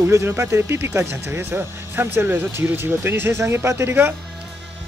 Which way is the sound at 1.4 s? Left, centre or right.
Right.